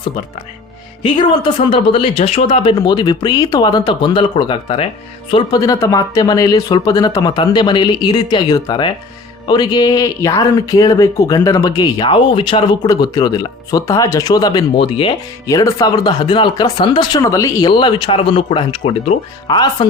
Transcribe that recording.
ಬರ್ತಾರೆ. ಹೀಗಿರುವಂಥ ಸಂದರ್ಭದಲ್ಲಿ ಜಶೋದಾಬೆನ್ ಮೋದಿ ವಿಪರೀತವಾದಂಥ ಗೊಂದಲಕ್ಕೊಳಗಾಗ್ತಾರೆ. ಸ್ವಲ್ಪ ದಿನ ತಮ್ಮ ಅತ್ತೆ ಮನೆಯಲ್ಲಿ, ಸ್ವಲ್ಪ ದಿನ ತಮ್ಮ ತಂದೆ ಮನೆಯಲ್ಲಿ ಈ ರೀತಿಯಾಗಿರ್ತಾರೆ. ಅವರಿಗೆ ಯಾರನ್ನು ಕೇಳಬೇಕು ಗಂಡನ ಬಗ್ಗೆ ಯಾವ ವಿಚಾರವೂ ಕೂಡ ಗೊತ್ತಿರೋದಿಲ್ಲ. ಸ್ವತಃ ಜಶೋದಾಬೆನ್ ಮೋದಿಯೇ 2014ರ ಸಂದರ್ಶನದಲ್ಲಿ ಈ ಎಲ್ಲ ವಿಚಾರವನ್ನು ಕೂಡ ಹಂಚಿಕೊಂಡಿದ್ರು. ಆ.